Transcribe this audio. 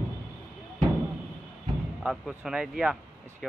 आपको सुनाई दिया इसके।